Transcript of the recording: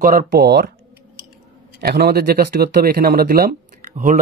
করার পর এখন আমাদের যে কাজটি করতে হবে, এখানে আমরা দিলাম হোল্ডার।